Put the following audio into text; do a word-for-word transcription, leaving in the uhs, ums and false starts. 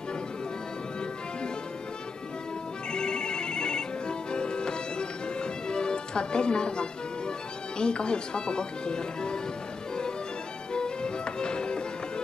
Hotell Narva. Ei, kahjuks vabu kohti ei ole.